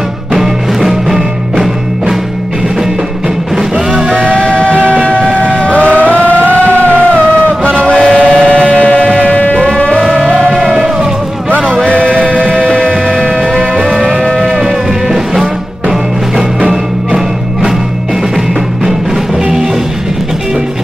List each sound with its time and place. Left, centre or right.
0.3 s music: centre
4.1 s music: left
5.9 s a sound: right
6.3 s music: left
6.9 s music: right
7.9 s train: left
8.5 s a sound: left
8.7 s music: left
9.3 s music: left
9.6 s music: left
12.4 s music: left